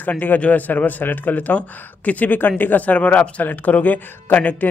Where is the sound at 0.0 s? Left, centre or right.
Left.